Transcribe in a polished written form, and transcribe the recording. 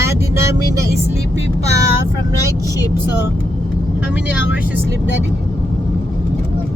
Daddy namin na sleepy pa from night shift. So, how many hours you sleep, Daddy?